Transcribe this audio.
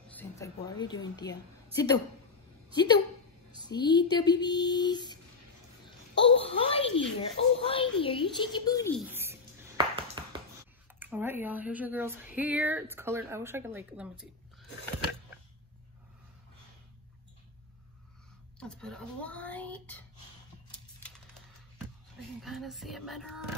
Saint's like, what are you doing, Tia? Sit down. Sit down. Sit down, babies. Oh, hi there. Oh, hi there. You cheeky booties. All right, y'all. Here's your girl's hair. It's colored. I wish I could, like, let me see. Let's put a light so we can kind of see it better.